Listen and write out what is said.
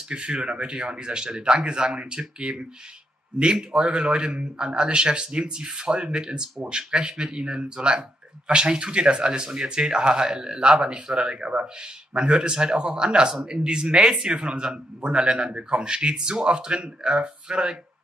Gefühl, und da möchte ich auch an dieser Stelle Danke sagen und den Tipp geben, nehmt eure Leute an alle Chefs, nehmt sie voll mit ins Boot, sprecht mit ihnen, solange, wahrscheinlich tut ihr das alles und ihr erzählt, aha, laber nicht, Frederik, aber man hört es halt auch anders. Und in diesen Mails, die wir von unseren Wunderländern bekommen, steht so oft drin, Frederik,